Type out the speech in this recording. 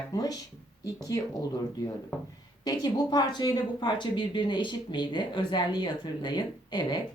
2 olur diyorum. Peki bu parça ile bu parça birbirine eşit miydi? Özelliği hatırlayın. Evet.